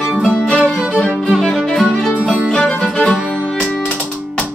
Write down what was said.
(no speech)